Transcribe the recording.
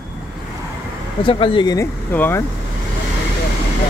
Unsa kalye gini? Tuwangan?